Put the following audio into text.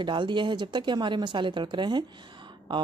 डाल दिया है जब तक कि हमारे मसाले तड़क रहे हैं।